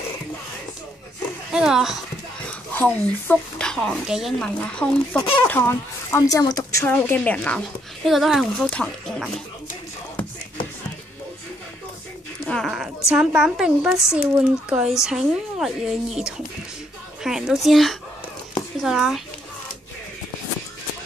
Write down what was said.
呢個鴻福堂嘅英文啦，鴻福堂，我唔知有冇讀錯，好驚俾人鬧。呢個都係鴻福堂嘅英文。啊！產品並不是玩具，請勿養兒童。係人都知啦，呢個啦。